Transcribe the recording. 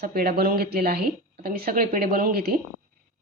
पेढा बनवून घेतलेला आहे. आता मी सगळे पेढे बनवून घेते.